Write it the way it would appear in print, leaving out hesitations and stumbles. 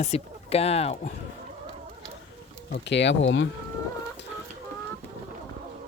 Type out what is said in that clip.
59 โอเคครับผม